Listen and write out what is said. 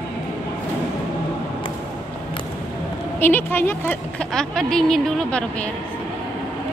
Ini kayaknya apa, dingin dulu baru beres.